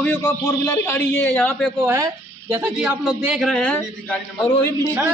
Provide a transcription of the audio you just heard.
को four wheeler गाड़ी ये यहाँ पे को है, जैसा कि आप लोग देख रहे हैं, और वो भी।